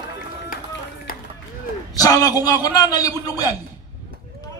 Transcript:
Sa lako ga ko na levu ni nomu yali.